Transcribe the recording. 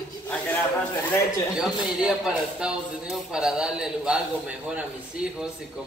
Ah, que era más de leche. Yo me iría para Estados Unidos para darle algo mejor a mis hijos y.